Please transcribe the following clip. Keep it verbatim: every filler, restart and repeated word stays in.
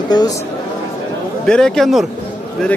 Өтөбүз. Береке Нур.